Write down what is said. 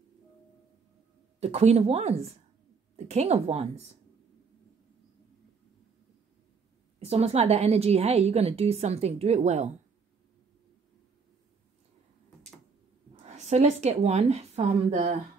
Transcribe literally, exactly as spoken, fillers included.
The Queen of Wands, the King of Wands. It's almost like that energy, hey, you're gonna do something, do it well. So let's get one from the